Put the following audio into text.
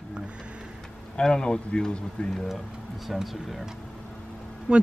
I don't know what the deal is with the sensor there.